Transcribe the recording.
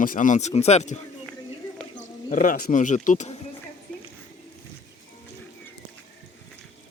Ось анонс концертів. Раз ми вже тут.